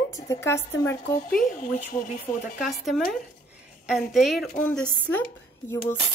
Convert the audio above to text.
The customer copy, which will be for the customer, and there on the slip you will